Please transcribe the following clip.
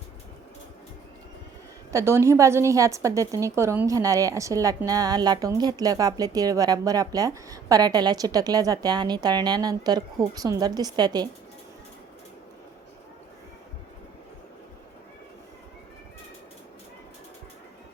तर दोन्ही बाजूनी ह्याच पद्धतीने करून घेणार आहे. असे लाटून घेतलं का आपले तीळ बराबर आपल्या पराठ्याला चिटकल्या जाते आणि तळण्यानंतर खूप सुंदर दिसते ते.